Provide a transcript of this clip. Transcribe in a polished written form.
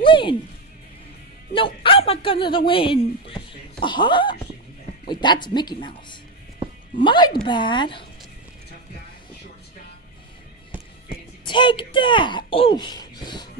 Win! No, I'm not gonna win! Uh-huh. Wait, that's Mickey Mouse. My bad. Take that! Oh.